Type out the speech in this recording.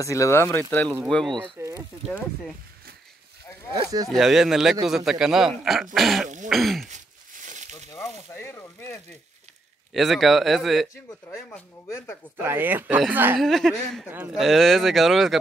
Si le da hambre y trae los huevos. Ya viene el Ecos de Tacaná. Donde vamos a ir, olvídense. Ese chingo traemos 90 costales. Ese cabrón es